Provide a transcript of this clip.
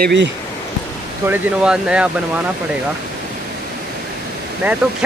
भी थोड़े दिनों बाद नया बनवाना पड़ेगा। मैं तो।